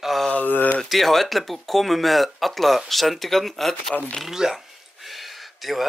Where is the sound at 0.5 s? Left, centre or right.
Left.